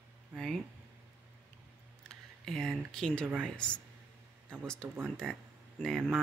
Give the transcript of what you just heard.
Right? And King Darius, that was the one that Nehemiah.